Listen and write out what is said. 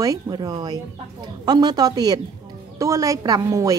100។ អូនមើលតទៀត តួលេខ6។